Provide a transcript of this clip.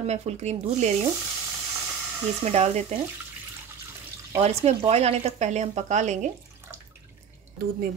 मैं full cream दूध ले रही हूँ, ये इसमें डाल देते हैं और इसमें बॉयल आने तक पहले हम पका लेंगे। दूध में।